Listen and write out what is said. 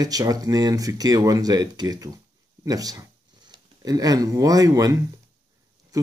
H على 2 في K1 زائد K2 نفسها. الآن Y1.